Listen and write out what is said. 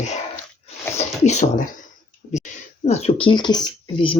І соли. На цю кількість візьму.